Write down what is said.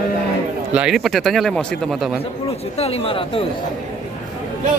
Lah ini pedatannya lemosin teman-teman. 10.500.000.